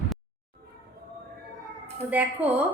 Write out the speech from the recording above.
তো দেখো।